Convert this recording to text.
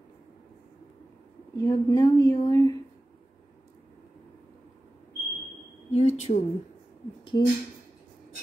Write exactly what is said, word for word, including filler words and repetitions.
You have now your YouTube. Okay.